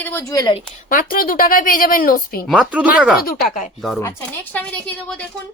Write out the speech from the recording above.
দেবো জুয়েলারি, মাত্র 2 টাকায় পেয়ে যাবেন নোজপিন। মাত্র 2 টাকা? মাত্র 2 টাকায়। দারুণ। আচ্ছা, নেক্সট আমি দেখিয়ে দেবো, দেখুন।